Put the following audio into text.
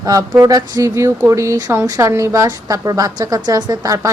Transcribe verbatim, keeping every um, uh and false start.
Product review করি, সংসার নিবাস, তারপর বাচ্চা কাচ্চা আছে, তার।